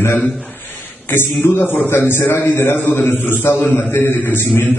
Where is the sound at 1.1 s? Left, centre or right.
Left.